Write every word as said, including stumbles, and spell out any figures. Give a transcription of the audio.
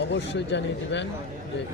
অবশ্যই জানিয়ে দিবেন যে।